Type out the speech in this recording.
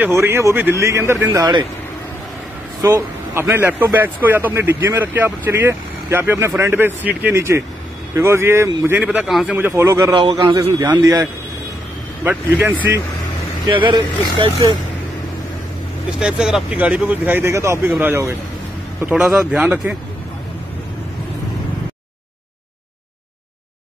हो रही है, वो भी दिल्ली के अंदर दिन दहाड़े। सो अपने लैपटॉप बैग्स को या तो अपने डिग्गी में रख के आप चलिए या फिर अपने फ्रंट पे सीट के नीचे, because ये मुझे नहीं पता कहाँ से मुझे फॉलो कर रहा होगा, कहाँ से इसने ध्यान दिया है। But you can see कि अगर इस टाइप से अगर आपकी गाड़ी पे कुछ दिखाई देगा तो आप भी घबरा जाओगे। तो थोड़ा सा ध्यान रखें।